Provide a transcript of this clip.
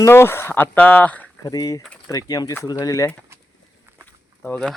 No, आता खरी trekking आमची सुरू झालेली आहे. आता बघा.